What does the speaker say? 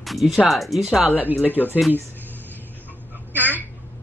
You try to let me lick your titties? Huh?